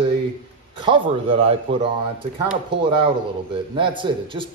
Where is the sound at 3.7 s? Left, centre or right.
Centre.